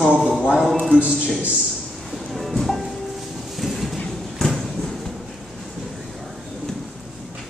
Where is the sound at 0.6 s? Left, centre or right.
Centre.